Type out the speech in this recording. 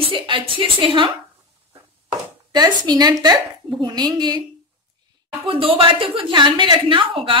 इसे अच्छे से हम 10 मिनट तक भूनेंगे। आपको दो बातों को ध्यान में रखना होगा।